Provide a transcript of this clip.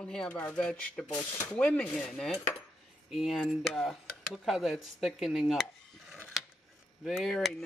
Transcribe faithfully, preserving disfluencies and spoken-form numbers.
Have our vegetables swimming in it, and uh, look how that's thickening up. Very nice.